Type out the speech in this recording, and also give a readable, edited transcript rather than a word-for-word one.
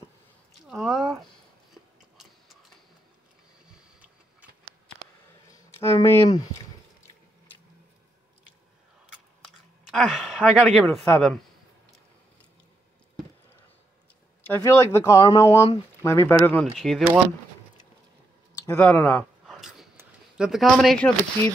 I mean, I gotta give it a 7. I feel like the caramel one might be better than the cheesy one. Because I don't know. That the combination of the cheesy